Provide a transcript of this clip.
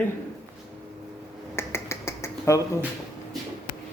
Al bakalım.